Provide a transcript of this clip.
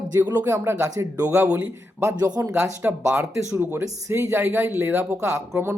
যেগুলোকে আমরা গাছের ডোগা বলি, বা যখন গাছটা বাড়তে শুরু করে সেই জায়গায় লেদা পোকা আক্রমণ।